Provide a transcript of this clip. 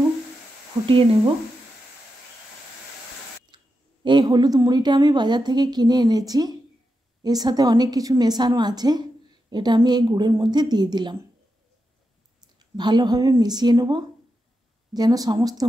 ফুটিয়ে নেব। এই হলুদ মুড়িটা আমি বাজার থেকে কিনে এনেছি, এর সাথে অনেক কিছু মেশানো আছে। এটা আমি এই গুড়ের মধ্যে দিয়ে দিলাম। ভালোভাবে মিশিয়ে নেব যেন সমস্ত।